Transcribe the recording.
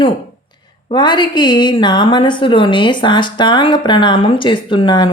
వారికి నా మనసులోనే సాష్టాంగ ప్రణామం చేస్తున్నాను.